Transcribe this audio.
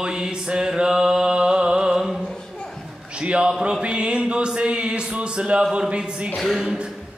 Îndoiseră. Și apropiindu-se Iisus le-a vorbit zicând: